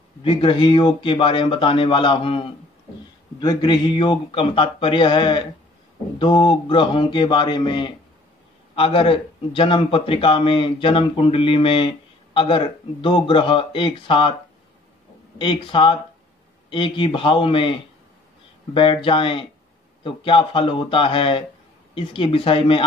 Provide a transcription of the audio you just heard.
द्विग्रही योग के बारे में बताने वाला हूँ। द्विग्रही योग का तात्पर्य है दो ग्रहों के बारे में। अगर जन्म पत्रिका में, जन्म कुंडली में अगर दो ग्रह एक साथ एक ही भाव में बैठ जाएं तो क्या फल होता है, इसके विषय में।